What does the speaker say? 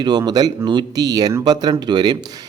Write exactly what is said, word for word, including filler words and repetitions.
രൂപ മുതൽ നൂറ്റി എൺപത്തിരണ്ട് രൂപ വരെയും.